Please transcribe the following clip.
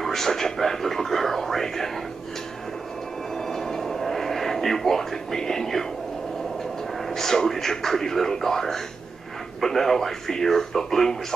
Were such a bad little girl, Regan. You wanted me in you. So did your pretty little daughter. But now I fear the bloom is